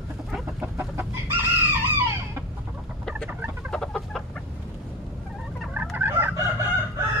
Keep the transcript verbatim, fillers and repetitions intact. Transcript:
(no speech)